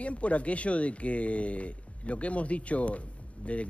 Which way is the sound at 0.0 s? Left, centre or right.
Left.